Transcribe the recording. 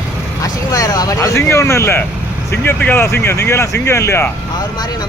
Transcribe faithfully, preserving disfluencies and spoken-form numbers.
அசிங்கமாயிரும். அசிங்கம் ஒன்றும் இல்லை, சிங்கத்துக்கு அது அசிங்கம். நீங்க எல்லாம் சிங்கம் இல்லையா? அவர் மாதிரி.